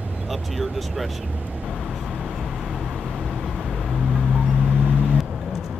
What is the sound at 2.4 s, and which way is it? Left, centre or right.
Vehicle, centre.